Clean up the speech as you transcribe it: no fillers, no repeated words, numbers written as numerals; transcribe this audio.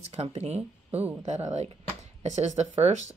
Company. Ooh, that I like. It says the first